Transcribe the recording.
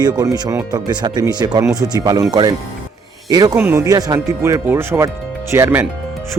কর্মী সমর্থকদের সাথে মিশে কর্মসূচি পালন করেন। এরকম নদিয়া শান্তিপুরের পৌরসভার চেয়ারম্যান।